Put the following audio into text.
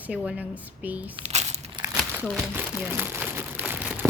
Kasi walang space. So, yun.